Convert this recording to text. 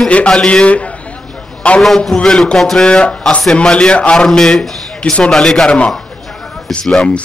Et alliés, allons prouver le contraire à ces Maliens armés qui sont dans l'égarement. Islam.